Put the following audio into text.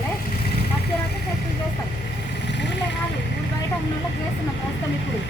ప్రతి రకం టెస్టులు చేస్తాం. ఊళ్ళో కాదు, ఊరు బయట ఉన్న వాళ్ళకి చేస్తున్నాం ప్రస్తుతం ఇప్పుడు.